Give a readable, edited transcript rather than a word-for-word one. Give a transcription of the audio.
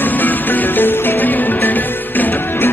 (no speech)